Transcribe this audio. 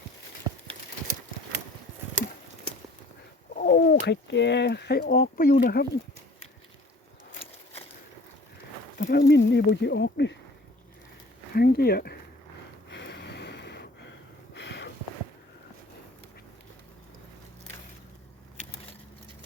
โอ้ ไข่แก่ ไข่ออกไปอยู่นะครับ แต่ทางมิ่นนี่บ่จีออกดิ ทางเกี้ย